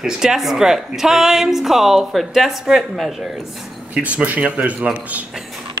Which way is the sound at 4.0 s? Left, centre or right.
Right.